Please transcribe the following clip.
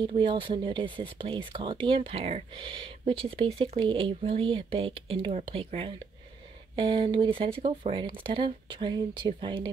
We also noticed this place called the Empire, which is basically a really big indoor playground. And we decided to go for it instead of trying to find a